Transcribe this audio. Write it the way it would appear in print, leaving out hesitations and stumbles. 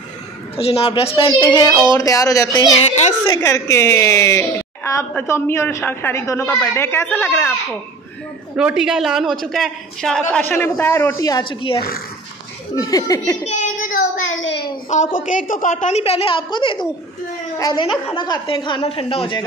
तो जनाब ड्रेस पहनते हैं और तैयार हो जाते हैं ऐसे करके। आप तो अम्मी और शारिक दोनों का बर्थडे है, कैसा लग रहा है आपको? रोटी का ऐलान हो चुका है, आकाशा ने बताया रोटी आ चुकी है। आपको केक तो काटा नहीं, पहले आपको दे दूं, पहले ना खाना खाते हैं, खाना ठंडा हो जाएगा।